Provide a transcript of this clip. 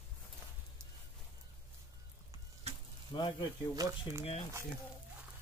Margaret, you're watching, aren't you?